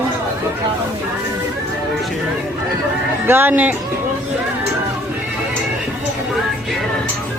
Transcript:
Gani.